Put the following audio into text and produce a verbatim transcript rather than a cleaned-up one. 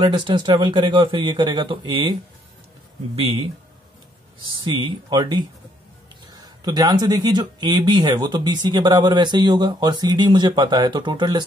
Distance travel करेगा और फिर ये करेगा, तो A B C और डी। तो ध्यान से देखिए, जो ए बी है वो तो बी सी के बराबर वैसे ही होगा और सी डी मुझे पता है, तो टोटल।